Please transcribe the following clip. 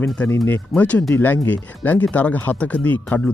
වෙනි තැන ඉන්නේ මර්චන්ට් ඩි ලැන්ගේ. ලැන්ගේ තරග 7කදී කඩලු.